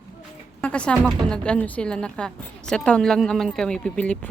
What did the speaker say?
Kasama ko, nag-ano sila, sa town lang naman kami bibili po.